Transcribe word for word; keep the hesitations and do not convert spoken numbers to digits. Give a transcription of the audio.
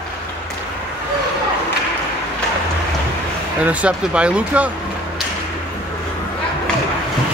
Intercepted by Luca.